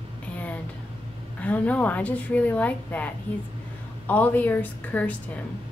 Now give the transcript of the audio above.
And I don't know, I just really like that. All the earth cursed him.